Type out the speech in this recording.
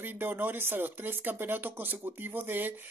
Rinde honores a los tres campeonatos consecutivos de